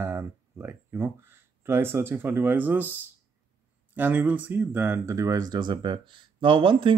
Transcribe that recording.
And like, you know, try searching for devices and you will see that the device does appear. Now, one thing